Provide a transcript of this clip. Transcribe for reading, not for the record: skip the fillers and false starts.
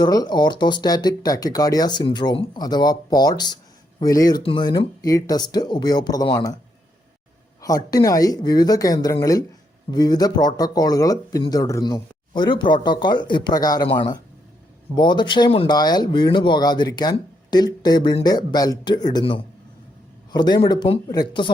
Orthostatic tachycardia syndrome അഥവാ pots വിലയിരുത്തുന്നതിനും ഈ ടെസ്റ്റ് ഉപയോഗപ്രദമാണ്. ഹട്ടിനായി വിവിധ കേന്ദ്രങ്ങളിൽ വിവിധ പ്രോട്ടോക്കോളുകൾ പിന്തുടരുന്നു. ഒരു പ്രോട്ടോക്കോൾ ഇപ്രകാരമാണ്. ബോധക്ഷയമുണ്ടായാൽ വീണു പോകാതിരിക്കാൻ ടിൽറ്റ് ടേബിളിൻ്റെ ബെൽറ്റ് ഇടുന്നു. ഹൃദയമിടിപ്പും.